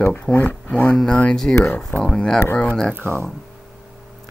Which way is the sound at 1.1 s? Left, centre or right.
Centre.